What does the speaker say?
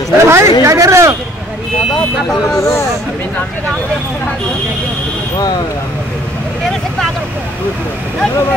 अरे भाई क्या कर रहे हो?